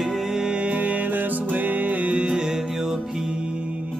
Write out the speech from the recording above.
Fill us with your peace.